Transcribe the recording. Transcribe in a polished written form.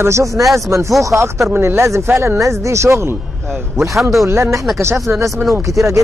بشوف ناس منفوخه أكتر من اللازم، فعلا الناس دي شغل. والحمد لله ان إحنا كشفنا ناس منهم كتيرة جدا.